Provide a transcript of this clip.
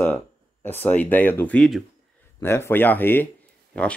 Essa ideia do vídeo, né? Foi a Rê. Eu acho.